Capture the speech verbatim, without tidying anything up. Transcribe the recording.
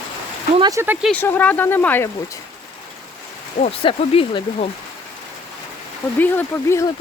Ну, наче такий, що града не має бути. О, все, побігли бігом. Побігли, побігли.